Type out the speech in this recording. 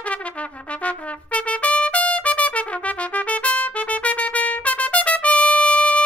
(no speech)